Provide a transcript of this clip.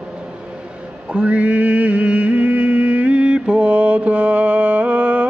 Qui potest.